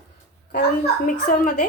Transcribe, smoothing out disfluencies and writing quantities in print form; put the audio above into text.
कारण मिक्सरमध्ये.